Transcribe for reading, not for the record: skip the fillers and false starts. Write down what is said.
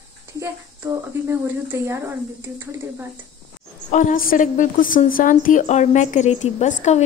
ठीक है, तो अभी मैं हो रही हूँ तैयार और मिलती हूँ थोड़ी देर बाद। और आज सड़क बिल्कुल सुनसान थी और मैं कर रही थी बस का।